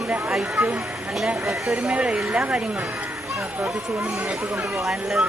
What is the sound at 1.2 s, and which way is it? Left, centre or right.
Speech, centre.